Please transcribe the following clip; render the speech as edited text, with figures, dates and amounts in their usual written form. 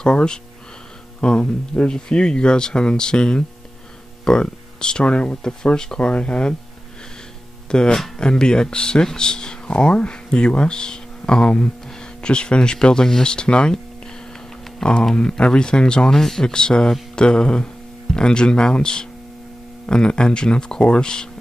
Cars. There's a few you guys haven't seen, but start out with the first car I had, the MBX6R US. Just finished building this tonight. Everything's on it except the engine mounts and the engine, of course.